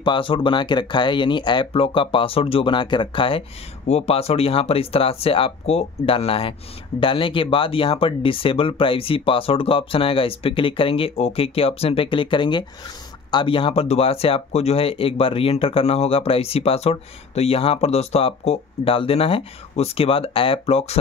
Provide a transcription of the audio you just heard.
Password बना के रखा है, यानी ऐप लॉक का पासवर्ड जो बना के रखा है वो पासवर्ड यहाँ पर इस तरह से आपको डालना है। डालने के बाद यहाँ पर disable privacy password का ऑप्शन आएगा, इस पर क्लिक करेंगे, ओके के ऑप्शन पर क्लिक करेंगे। अब यहाँ पर दोबारा से आपको जो है एक बार री एंटर करना होगा प्राइवेसी पासवर्ड, तो यहाँ पर दोस्तों आपको डाल देना है। उसके बाद ऐप लॉक।